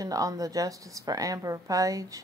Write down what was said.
On the Justice for Amber page.